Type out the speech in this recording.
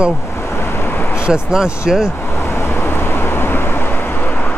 16.